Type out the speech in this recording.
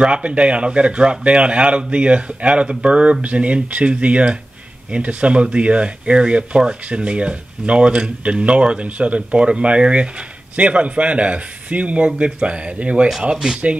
Dropping down. I've got to drop down out of the burbs and into some of the area parks in the northern southern part of my area. See if I can find a few more good finds. Anyway, I'll be seeing